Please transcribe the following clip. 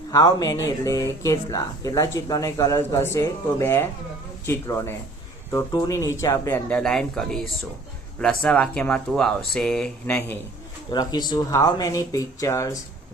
How many એટલે કેટલા. કેટલા ચિત્રોને કલર કરશે? તો બે ચિત્રોને. તો ટુની નીચે આપણે અંડરલાઇન કરીશું. પ્રશ્ન વાક્યમાં ટુ આવશે નહીં. તો લખીશું, how many pictures.